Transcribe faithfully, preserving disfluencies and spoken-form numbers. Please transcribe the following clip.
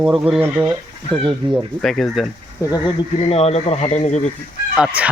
সংগ্রহ করি আনতে প্যাকেজ দিই আর কি। প্যাকেজ দেন। প্যাকেজে বিক্রি না হলে তোর হাটে নিয়ে বেশি। আচ্ছা।